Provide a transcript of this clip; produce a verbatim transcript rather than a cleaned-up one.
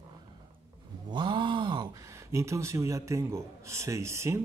¡Wow! Entonces yo ya tengo seiscientos.